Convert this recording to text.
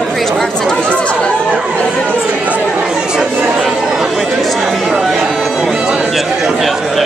Create arts centre for the city then. Wait till you see me reading the poems. Yeah.